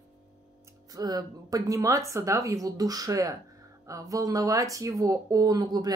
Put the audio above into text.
подниматься, да, в его душе, волновать его, он углубляется.